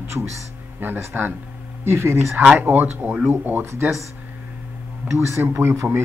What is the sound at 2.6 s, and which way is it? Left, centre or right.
Speech, right.